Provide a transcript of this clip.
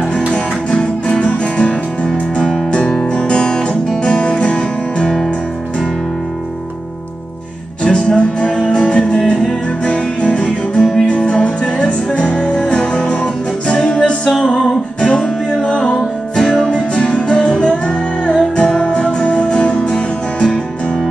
Chestnut brown canary, ruby-throated sparrow, sing a song, don't be long, fill me to the marrow.